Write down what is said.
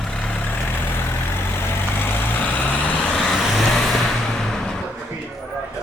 (no speech)